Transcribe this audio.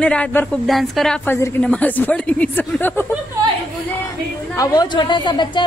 रात भर खूब डांस करा, फजर की नमाज पढ़ेंगे सब लोग। और वो छोटा सा बच्चा।